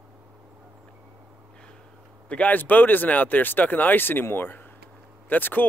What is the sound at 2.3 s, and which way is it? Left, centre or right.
Speech, left.